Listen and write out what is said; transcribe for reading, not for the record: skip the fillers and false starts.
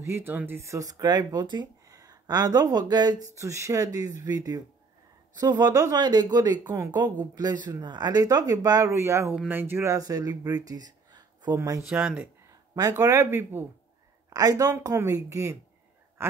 Hit on the subscribe button and don't forget to share this video. So for those one they go, they come, God go bless you now. And they talk about Royal Home Nigeria celebrities for my channel. My correct people, I don't come again. I